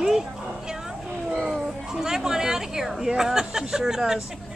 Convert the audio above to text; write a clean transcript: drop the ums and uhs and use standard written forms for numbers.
Yeah. I want out of here. Yeah, she sure does.